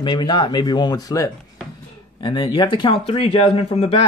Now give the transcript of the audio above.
Maybe not. Maybe one would slip. And then you have to count 3, Jasmine, from the back.